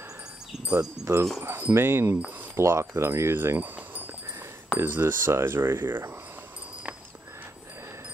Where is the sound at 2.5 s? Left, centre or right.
Right.